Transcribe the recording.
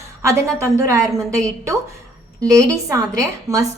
ಅದನ್ನು ತಂದು ರಾಯರ ಮುಂದೆ ಇಟ್ಟು, ಲೇಡೀಸ್ ಆದರೆ ಮಸ್ಟ್.